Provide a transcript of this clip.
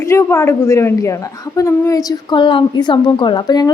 ഒരുപാട് കുതിരവണ്ടിയാണ്. അപ്പോൾ നമ്മൾ വിചാരിച്ചു കൊള്ളാം, ഈ സംഭവം കൊള്ളാം. അപ്പോൾ ഞങ്ങൾ.